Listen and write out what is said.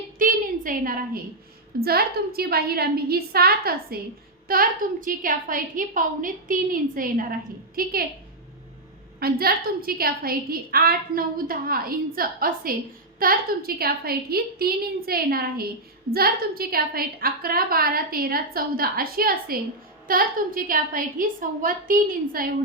3 inch येणार आहे. जर तुमची बाही लांबी ही 7 असेल तर तुमची कॅप हाईट ही 2.75 इंच येणार आहे. ठीक आहे. आणि जर तुमची कॅप हाईट ही 8, 9, 10 इंच असेल तर तुमची कॅप हाईट ही 3 इंच येणार आहे. जर तुमची cap height 11, 12, 13, 14 अशी असेल तर तुमची कॅप हाईट ही 3.25 इंच.